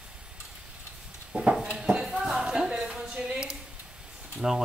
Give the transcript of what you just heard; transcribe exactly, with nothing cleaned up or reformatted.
איפה הטלפון שלי? לא.